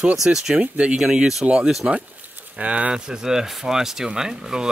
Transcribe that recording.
So what's this, Jimmy, that you're going to use to light this, mate? This is a Firesteel, mate. Little